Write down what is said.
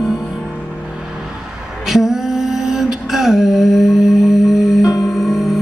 Can't I?